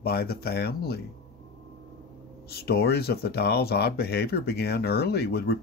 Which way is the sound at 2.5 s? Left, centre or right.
Left.